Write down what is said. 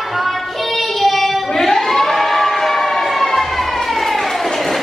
Can't hear you.